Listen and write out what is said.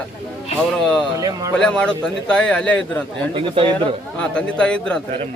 ಅವರು ಕೊಲೆ ಮಾಡೋ ತಂದೆ ತಾಯಿ ಅಲ್ಲೇ ಇದ್ರಂತೆ. ತಂದೆ ತಾಯಿ ಇದ್ರು? ಹಾ, ತಂದೆ ತಾಯಿ ಇದ್ರಂತೆ.